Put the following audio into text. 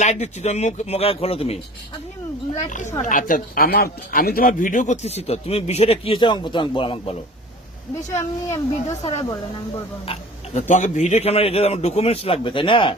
Light দিচ্ছি, তুমি মুখ মুখ খোলো তুমি। আপনি লাইটটা সরান। আচ্ছা, আমি তোমার ভিডিও করতেছি তো, তুমি বিষয়টা কি হয়েছে আমাকে বলো। বিষয় আপনি ভিডিও ছাড়াই বলেন, আমি বলবো না। তোমাকে ভিডিও ক্যামেরা, এটা আমার ডকুমেন্টস লাগবে, তাই না?